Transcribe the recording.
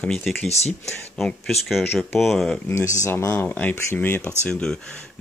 Comme il est écrit ici. Donc, puisque je ne veux pas nécessairement imprimer à partir de